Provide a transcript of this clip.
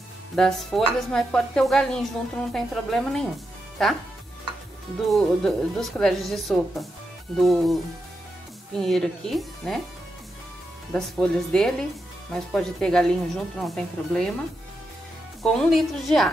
Das folhas, mas pode ter o galinho junto, não tem problema nenhum, tá? Duas colheres de sopa do pinheiro aqui, né? Das folhas dele, mas pode ter galinho junto, não tem problema. Com 1 litro de água.